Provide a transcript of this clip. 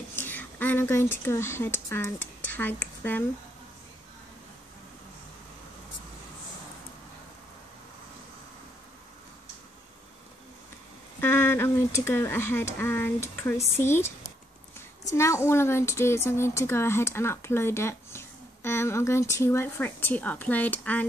And I'm going to go ahead and tag them. And I'm going to go ahead and proceed. So now all I'm going to do is I'm going to go ahead and upload it. I'm going to wait for it to upload, and